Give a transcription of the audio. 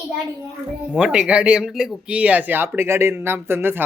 મોટી ગાડી એમ નથી લખ્યું, કિયા છે. આપણી ગાડીનું નામ તો નથી.